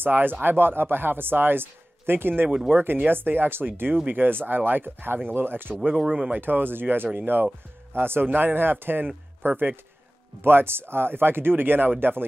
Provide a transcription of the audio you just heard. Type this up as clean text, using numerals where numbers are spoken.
Size. I bought up a half a size thinking they would work, and yes, they actually do, because I like having a little extra wiggle room in my toes, as you guys already know. So 9.5, 10, perfect. But if I could do it again, I would definitely